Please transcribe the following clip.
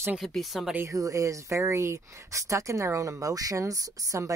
Could be somebody who is very stuck in their own emotions, somebody.